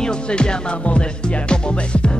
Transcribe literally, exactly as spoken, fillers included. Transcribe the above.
Mío se llama modestia, como ves.